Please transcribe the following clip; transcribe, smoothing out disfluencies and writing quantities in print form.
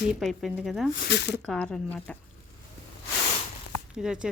Jeep అయిపోయింది కదా, ఇప్పుడు కార్ అనమాట. ఇది వచ్చేసి.